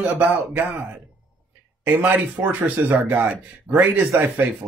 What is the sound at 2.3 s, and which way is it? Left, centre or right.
Speech, right.